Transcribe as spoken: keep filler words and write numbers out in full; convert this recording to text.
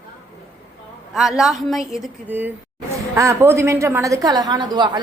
அல்லாஹுமை எதுக்கு இது? ஆ, போதுமென்ற மனதுக்கு அழகான துவா.